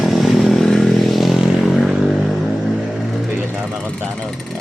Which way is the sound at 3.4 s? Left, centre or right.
Centre.